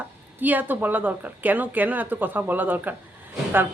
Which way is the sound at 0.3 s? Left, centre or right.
Right.